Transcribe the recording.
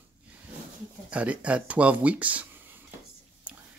At 12 weeks.